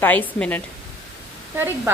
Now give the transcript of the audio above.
27 minute. यार एक।